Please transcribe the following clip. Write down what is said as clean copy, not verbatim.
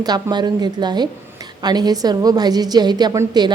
काप मारून घेतला आहे आणि हे सर्व भाजी जी आहे ती आपण तेलात.